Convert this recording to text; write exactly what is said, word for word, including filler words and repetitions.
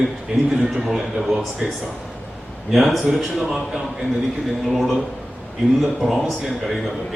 എനിക്ക് ചുറ്റുമുള്ള എന്റെ വർക്ക് സ്പേസ് ആണ്. ഞാൻ സുരക്ഷിതമാക്കാം എന്ന് എനിക്ക് നിങ്ങളോട് ഇന്ന് പ്രോമിസ് ചെയ്യാൻ കഴിയുന്നത്.